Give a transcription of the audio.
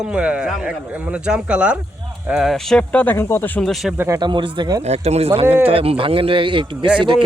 মানে জাম কালার। শেপটা দেখেন কত সুন্দর শেপ দেখেন, একটা মরিচ দেখেন। একটা মরিচ মানে ভাঙেন তো, ভাঙেন একটু বেশি। এবং